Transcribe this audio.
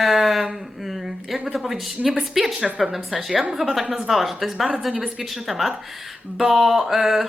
jakby to powiedzieć, niebezpieczny w pewnym sensie. Ja bym chyba tak nazwała, że to jest bardzo niebezpieczny temat, bo